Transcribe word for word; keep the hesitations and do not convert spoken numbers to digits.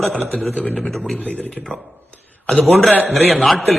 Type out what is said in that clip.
களத்தில் இருக்க வேண்டும் என்று முடிவு செய்திருக்கின்றோம். அது போன்ற நிறைய நாட்கள்.